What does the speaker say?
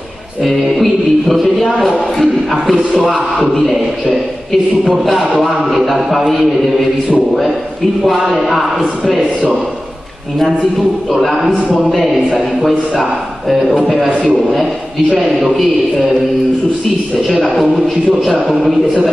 Quindi procediamo a questo atto di legge che è supportato anche dal parere del revisore, il quale ha espresso innanzitutto la rispondenza di questa operazione, dicendo che sussiste, è stata